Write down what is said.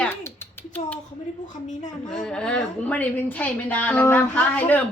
พี่จอเขาไม่ได้พูดคำนี้นานมาก เออกูไม่ได้เป็นใช่ไม่นานแล้วนะพระให้เริ่ม